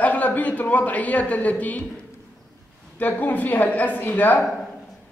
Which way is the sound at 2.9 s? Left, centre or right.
Left.